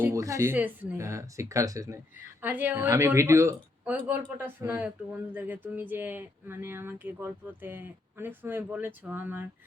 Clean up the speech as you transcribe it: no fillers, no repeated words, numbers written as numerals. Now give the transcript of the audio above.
বলছি। শেষ নেই। হ্যাঁ, শিক্ষার শেষ নেই। আর যে আমি ভিডিও ওই গল্পটা শোনাও একটু বন্ধুদেরকে। তুমি যে মানে আমাকে গল্পতে অনেক সময় বলেছো আমার।